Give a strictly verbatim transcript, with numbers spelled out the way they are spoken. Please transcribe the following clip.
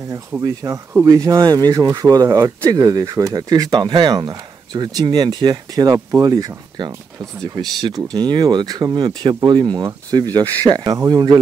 看一下后备箱，后备箱也没什么说的啊，这个得说一下，这是挡太阳的，就是静电贴，贴到玻璃上，这样它自己会吸住。因为我的车没有贴玻璃膜，所以比较晒。然后用这。